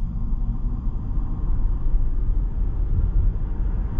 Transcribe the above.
(no speech)